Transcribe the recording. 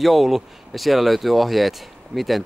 Joulu ja siellä löytyy ohjeet, miten